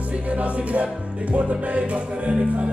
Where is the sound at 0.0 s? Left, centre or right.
Right.